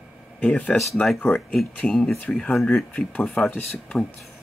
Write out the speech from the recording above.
AFS Nikkor 18 to 300, 3.5 to 6.